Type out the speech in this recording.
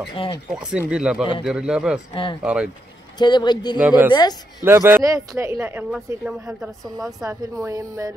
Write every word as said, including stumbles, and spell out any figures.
آه. اقسم بالله باغا ديري لاباس. آه. أريد انت اللي بغيت ديري لاباس. لاباس. لاباس. لا اله الا الله سيدنا محمد رسول الله. وصافي. المهم.